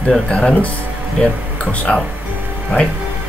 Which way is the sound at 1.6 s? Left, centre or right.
Left.